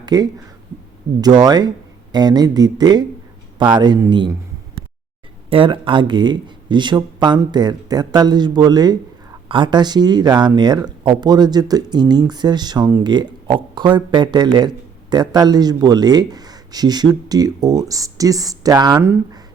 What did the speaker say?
তাকে জয় এনে দিতে পারেননি। এর আগে ঋষভ পান্তের 43 বলে 88 রানের অপরাজিত ইনিংসের সঙ্গে অক্ষয় প্যাটেলের 43 বলে 66 ও ট্রিস্টান।